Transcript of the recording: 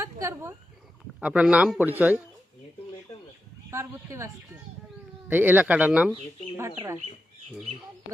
করবো। আপনার নাম, পরিচয়? পার্বতী বাস্কে। এই এলাকাটার নাম? ভাটরা।